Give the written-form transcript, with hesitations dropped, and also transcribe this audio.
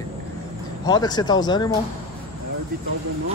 Roda que você tá usando, irmão? É orbital gomão.